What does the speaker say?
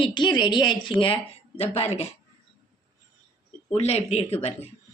Idli ready ஆயிடுச்சுங்க. இந்த பாருங்க, உள்ளே எப்படி இருக்குது பாருங்க.